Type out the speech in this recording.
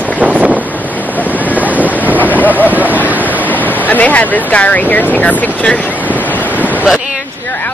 I may have this guy right here take our picture. Look, Andrea are out.